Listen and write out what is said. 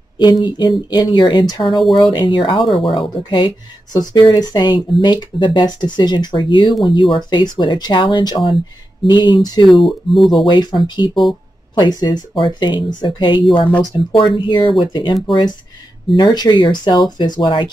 In your internal world and your outer world, okay? So Spirit is saying make the best decision for you when you are faced with a challenge on needing to move away from people, places, or things, okay? You are most important here with the Empress. Nurture yourself is what I